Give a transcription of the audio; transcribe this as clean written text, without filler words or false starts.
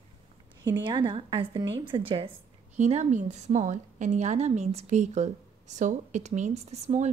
Hinayana, as the name suggests, Hina means small and Yana means vehicle, so it means the small